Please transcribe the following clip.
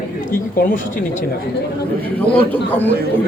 কি কি কর্মসূচি নিচ্ছেন এখন? সমস্ত।